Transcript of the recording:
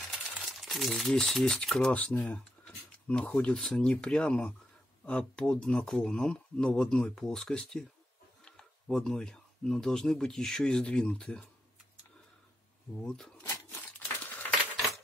Здесь есть красные, находятся не прямо, а под наклоном, но в одной плоскости, в одной, но должны быть еще и сдвинуты. Вот.